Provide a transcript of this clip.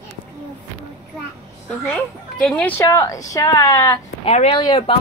Beautiful dress. Can you show Ariel your bum?